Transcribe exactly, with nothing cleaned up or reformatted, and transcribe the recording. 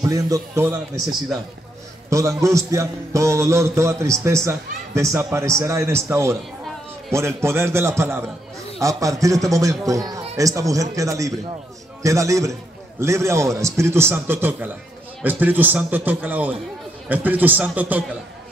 Supliendo toda necesidad, toda angustia, todo dolor, toda tristeza desaparecerá en esta hora por el poder de la palabra. A partir de este momento, esta mujer queda libre, queda libre, libre ahora. Espíritu Santo, tócala. Espíritu Santo, tócala ahora. Espíritu Santo, tócala.